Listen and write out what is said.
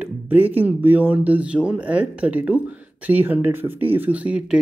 Breaking beyond this zone at 32,350. If you see